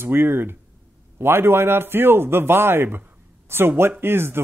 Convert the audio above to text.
Weird. Why do I not feel the vibe? So what is the